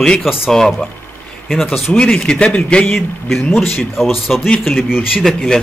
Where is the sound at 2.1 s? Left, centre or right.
Centre.